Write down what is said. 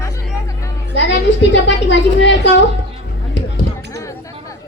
दादा, नुसती चपाती भाजी मिळेल का हो?